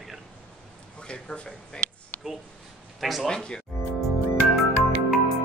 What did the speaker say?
Again. Okay, perfect. Thanks. Cool. Thanks a lot. Thank you.